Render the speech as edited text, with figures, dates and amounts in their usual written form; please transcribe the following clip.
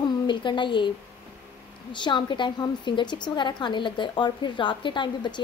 हम मिलकर ना ये शाम के टाइम हम फिंगर चिप्स वगैरह खाने लग गए और फिर रात के टाइम भी बच्चे।